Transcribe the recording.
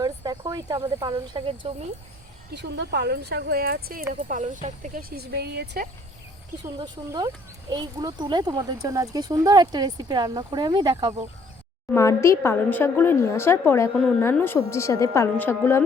দেখো, এটা আমাদের পালং শাকের জমি, কি সুন্দর পালং শাক হয়ে আছে। এই দেখো পালং শাক থেকে শীষ বেরিয়েছে, কি সুন্দর সুন্দর। এইগুলো তুলে তোমাদের জন্য আজকে সুন্দর একটা রেসিপি রান্না করে আমি দেখাবো। মাঠ দিয়ে পালং শাকগুলো নিয়ে আসার পর এখন অন্যান্য সবজির সাথে পালং শাকগুলো আমি